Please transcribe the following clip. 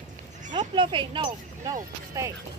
No, Fluffy, no, no, stay.